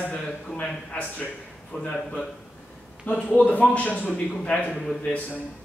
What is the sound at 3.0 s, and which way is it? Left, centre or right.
A man's voice, left.